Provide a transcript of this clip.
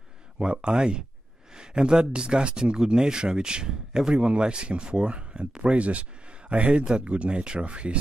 While I... And that disgusting good nature which everyone likes him for and praises, I hate that good nature of his.